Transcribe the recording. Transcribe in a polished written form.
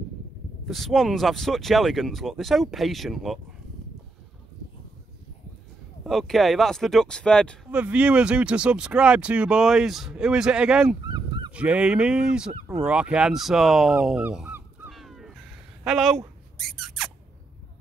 The swans have such elegance, look. They're so patient, look. Okay, that's the ducks fed. The viewers who to subscribe to, boys. Who is it again? Jamie's Rock and Soul. Hello.